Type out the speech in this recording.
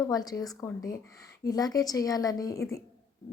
వాళ్ళు చేసుకోండి. ఇలాగే చేయాలని ఇది.